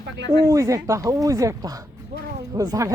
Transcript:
ওই যে একটা, ওই যে একটা।